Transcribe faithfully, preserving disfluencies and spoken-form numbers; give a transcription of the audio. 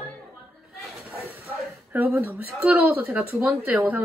여러분 너무 시끄러워서 제가 두 번째 영상.